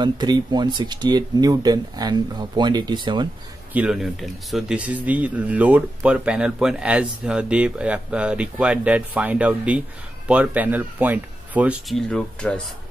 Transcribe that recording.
3.68 Newton and 0.87 kilonewton. So this is the load per panel point, as they required that find out the per panel point for steel roof truss.